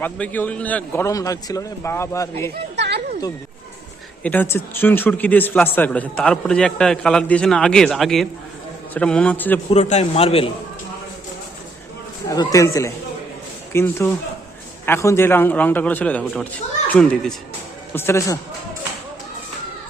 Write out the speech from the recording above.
বাদ বাকি ওগুলো যা গরম লাগছিল রে বাবা রে। তো এটা হচ্ছে চুন সুরকি দিয়ে প্লাস্টার করেছে, তারপরে যে একটা কালার দিয়েছে না আগের আগের, সেটা মনে হচ্ছে যে পুরোটাই মার্বেল, এত তেল তেলে। কিন্তু এখন যে রংটা করেছিল দেখো, উঠে উঠছে, চুন দিয়ে দিয়েছে, বুঝতে পেরেছো?